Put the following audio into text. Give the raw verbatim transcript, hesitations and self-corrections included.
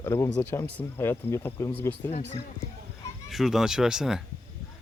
Arabamızı açar mısın? Hayatım, yataklarımızı gösterir misin? Şuradan açıversene.